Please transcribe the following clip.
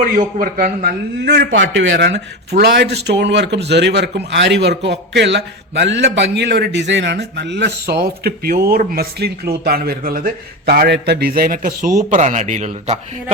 Yoke വർക്കാണ്. നല്ലൊരു party വെയറാണ്. ഫുള്ളായിട്ട് സ്റ്റോൺ വർക്കും സെറി വർക്കും ആരി വർക്കും ഒക്കെയുള്ള നല്ല ഭംഗിയുള്ള ഒരു ഡിസൈനാണ്. നല്ല soft pure muslin cloth ആണ് വരുന്നുള്ളത്. താഴത്തെ ഡിസൈനൊക്കെ സൂപ്പറാണ് അടിയിലുള്ളത് കേട്ടോ.